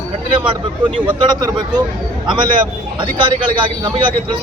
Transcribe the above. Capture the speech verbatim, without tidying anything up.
ಖಂಡನೆ ಮಾಡಬೇಕು, ನೀವು ಒತ್ತಡ ತರಬೇಕು. ಆಮೇಲೆ ಅಧಿಕಾರಿಗಳಿಗಾಗಲಿ ನಮಗಾಗಲಿ ತಿಳಿಸ್.